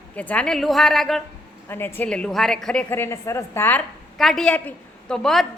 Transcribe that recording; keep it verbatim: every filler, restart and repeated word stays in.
કે જાને લુહાર આગળ. અને છેલ્લે લુહારે ખરેખર એને સરસ ધાર કાઢી આપી. તો બધા.